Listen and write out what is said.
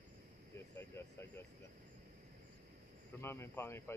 Yes, ça gosse, ça gosse là. Je me demande même pas.